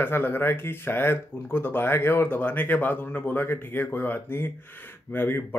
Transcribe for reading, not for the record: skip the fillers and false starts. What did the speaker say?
ऐसा लग रहा है कि शायद उनको दबाया गया और दबाने के बाद उन्होंने बोला कि ठीक है कोई बात नहीं, मैं अभी।